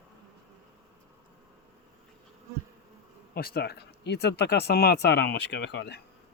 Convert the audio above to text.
Ось так. І це така сама ця рамочка виходить.